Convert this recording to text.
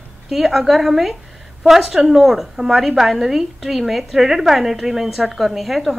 कि अगर हमें फर्स्ट नोड हमारी बाइनरी ट्री में, threaded binary tree में इंसर्ट करनी है तो।